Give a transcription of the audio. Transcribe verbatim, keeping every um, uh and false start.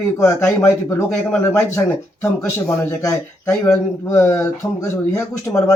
काही माहिती, पण लोक एका मला माहिती सांगणार थंब कसे बनवायचे काय, काही वेळा मी थंब कसे बनवायचे, ह्या गोष्टी मला.